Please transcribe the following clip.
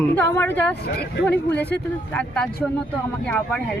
কিন্তু আমারও জাস্ট একটুখানি ভুল এসে তো তার জন্য তো আমাকে আবার।